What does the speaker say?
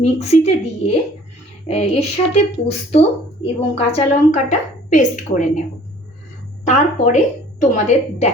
মিক্সিতে দিয়ে এর সাথে পোস্ত এবং কাঁচা লঙ্কাটা পেস্ট করে নেব। তারপরে তোমাদের।